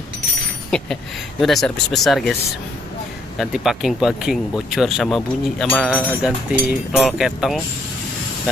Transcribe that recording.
Ini udah servis besar guys. Ganti packing-packing bocor sama bunyi, sama ganti roll keteng.